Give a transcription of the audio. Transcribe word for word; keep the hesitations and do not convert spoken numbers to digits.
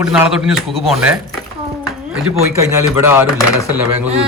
നാളെ തൊട്ട് ഇനി സ്കൂൾക്ക് പോണ്ടേ? ഇജ്ജ് പോയി കഴിഞ്ഞാൽ ഇവിടെ ആരും ഇല്ല, രസമല്ല. ഞങ്ങൾ.